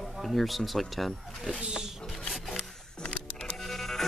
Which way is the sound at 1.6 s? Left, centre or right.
Centre.